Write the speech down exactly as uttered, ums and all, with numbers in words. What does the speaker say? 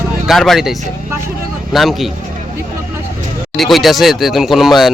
কার বাড়িতে আইছে? নাম কি? যদি কইতাছে যে তুমি কোনো।